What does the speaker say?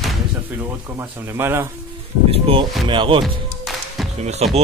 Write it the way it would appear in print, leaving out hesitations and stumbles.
יש אפילו עוד קומה שם למעלה. יש פה מערות שמחברות.